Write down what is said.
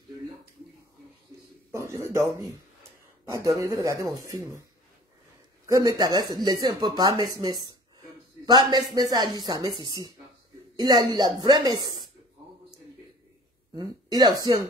Bon, je vais dormir. Pas dormir, je vais regarder mon film. Que mes laissez un peu pas messe messe. Pas messe messe a lu sa messe ici. Il a lu la vraie messe. Il a aussi un